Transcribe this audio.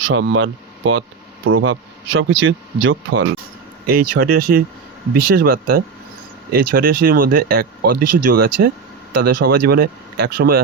সম্মান, পথ, প্রভাব সব কিছু যোগফল। এই ছয়টি রাশির বিশেষ বার্তা, এই ছয়টি রাশির মধ্যে এক অদৃশ্য যোগ আছে, তাদের সবার জীবনে একসময়।